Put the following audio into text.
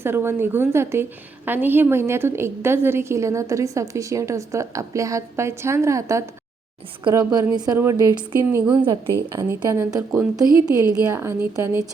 सर्व निघून जाते. आणि हे महिन्यातून एकदा जरी केलं ना तरी सफिशियंट असतं. आपले हातपाय छान राहतात. स्क्रबरनी सर्व डेड स्किन निघून जाते. आणि त्यानंतर कोणतंही तेल घ्या आणि त्याने.